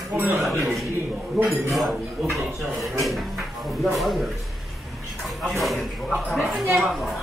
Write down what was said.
몇 분에?